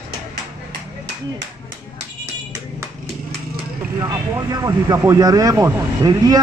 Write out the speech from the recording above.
Apoyamos y te apoyaremos. El día.